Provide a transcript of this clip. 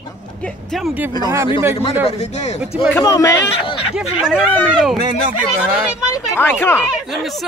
Tell him get from behind me. You making me nervous. But you Come on, man. Get from behind me, though. Man, don't get behind. All right, come on. Let me.